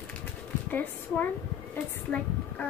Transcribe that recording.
This one, it's like